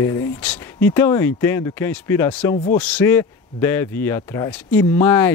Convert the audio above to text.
Diferentes. Então eu entendo que a inspiração você deve ir atrás. E mais